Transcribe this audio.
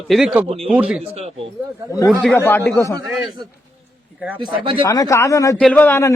ఇది పూర్తిగా పార్టీ కోసం అన్న. కాదన్న, తెలియదు అన్న.